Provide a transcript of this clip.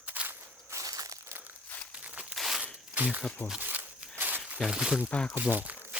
เนี่ยครับผม อย่างที่คุณป้าเขาบอก